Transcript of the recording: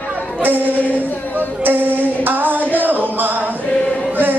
Ayé ò máa.